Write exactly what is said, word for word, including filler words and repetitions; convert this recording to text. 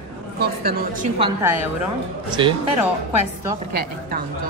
Costano cinquanta euro. Sì. Però questo, perché è tanto,